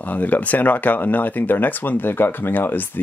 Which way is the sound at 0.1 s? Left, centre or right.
Left.